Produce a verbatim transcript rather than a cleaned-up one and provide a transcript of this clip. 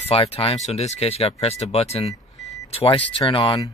Five times. So in this case, you gotta press the button twice to turn on.